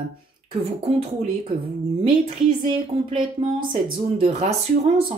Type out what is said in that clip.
Que vous contrôlez, que vous maîtrisez complètement cette zone de rassurance.